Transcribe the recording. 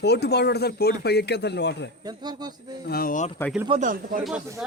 Port బాగుపడతారు, port పై ఎక్కేస్తారండి water. ఎంతవరకు వస్తుంది? వాటర్ పైకి వెళ్ళిపోద్ది అంత.